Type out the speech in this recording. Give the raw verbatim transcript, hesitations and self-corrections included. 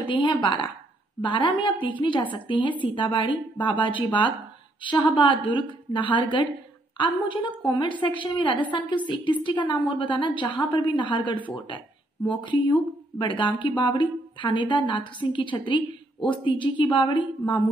चलते हैं बारह। बारह में आप देखने जा सकते हैं सीताबाड़ी, बाबाजी बाग, शाहबाद दुर्ग, नाहरगढ़। आप मुझे ना कमेंट सेक्शन में राजस्थान के उस एक डिस्ट्रिक्ट का नाम और बताना जहां पर भी नाहरगढ़ फोर्ट है। मोखरी युग, बड़गांव की बावड़ी, थानेदार नाथू सिंह की छतरी, ओस्तीजी की बावड़ी, मामू।